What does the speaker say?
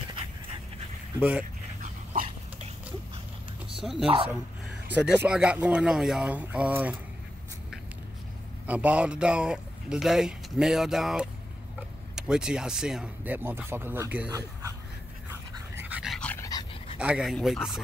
But something else on. So that's what I got going on, y'all. I bought the dog today, male dog. Wait till y'all see him. That motherfucker look good. I can't wait to see.